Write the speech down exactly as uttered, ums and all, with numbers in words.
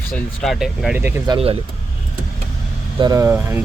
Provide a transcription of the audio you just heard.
Start आहे, गाडी देखील चालू झाली. तर.